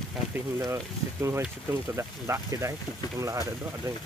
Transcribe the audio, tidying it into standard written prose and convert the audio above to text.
ᱟᱨ ᱛᱮᱦᱮᱧ ᱫᱚ ᱥᱤᱛᱩᱝ ᱦᱚᱸᱭ ᱥᱤᱛᱩᱝ ᱠᱟᱫᱟ, ᱫᱟᱜ ᱠᱮᱫᱟᱭ ᱠᱤᱪᱷᱩ ᱠᱷᱚᱱ ᱞᱟᱦᱟ ᱨᱮᱫᱚ, ᱟᱫᱚ।